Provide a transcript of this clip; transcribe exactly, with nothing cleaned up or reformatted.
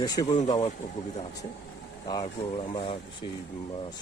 সে পর্যন্ত আমার কবিতা আছে। তারপর আমরা সেই।